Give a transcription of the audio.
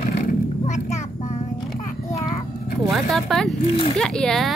Kuat apa enggak ya? Kuat apa enggak ya?